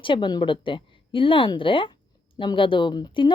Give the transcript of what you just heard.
ಆಚೆ ಬಂದ್ಬಿಡುತ್ತೆ. ಇಲ್ಲ ಅಂದರೆ ನಮಗದು ತಿನ್ನೋ.